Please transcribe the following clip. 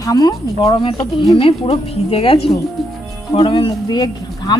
থামো, গরমে তো ঘেমে পুরো ভিজে গেছো, গরমে মুখ দিয়ে ঘাম।